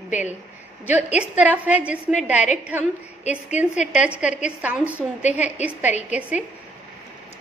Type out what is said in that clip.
Bell जो इस तरफ है जिसमें डायरेक्ट हम स्किन से टच करके साउंड सुनते हैं इस तरीके से।